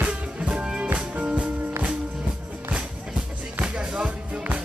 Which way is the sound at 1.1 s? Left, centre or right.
Right.